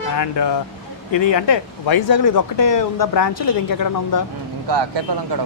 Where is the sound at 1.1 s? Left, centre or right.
Left.